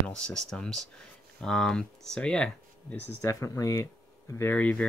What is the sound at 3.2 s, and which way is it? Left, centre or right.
Speech, left.